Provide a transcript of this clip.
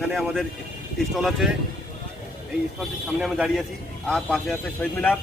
এখানে আমাদের স্টল আছে, এই স্টলটির সামনে আমি দাঁড়িয়ে আছি, আর পাশে আছে শহীদ মিনার।